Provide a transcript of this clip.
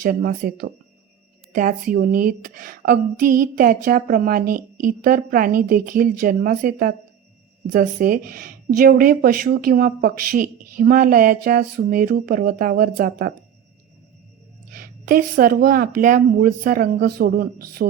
जन्मास येतो. त्याच योनीत अगदी त्याच्याप्रमाणे इतर प्राणी देखील जन्मास येतात. जसे जेवढे पशु किंवा पक्षी हिमालयाच्या सुमेरू पर्वतावर जातात, ते सर्व आपल्या मूळचा रंग सोडून.